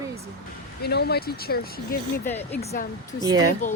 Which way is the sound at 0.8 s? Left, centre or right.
Left.